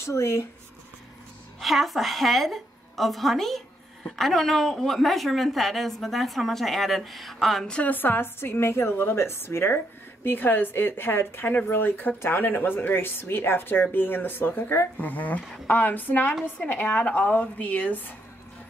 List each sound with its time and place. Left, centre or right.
0.0 s speech: left
1.6 s a woman's voice: centre
7.8 s a woman's voice: left
10.2 s a woman's voice: left